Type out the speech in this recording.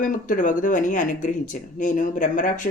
విముక్తుడు వగుదువని అనుగ్రహించెను. నేను బ్రహ్మరాక్ష.